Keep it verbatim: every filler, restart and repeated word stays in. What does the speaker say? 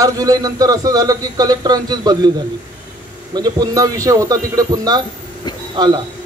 चार जुलै नंतर असं झालं की कलेक्टरांचीच बदली झाली, म्हणजे पुन्हा विषय होता तिकडे पुन्हा आला.